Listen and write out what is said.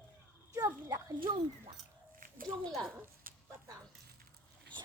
Jumla, jumla. Jungla. Patang.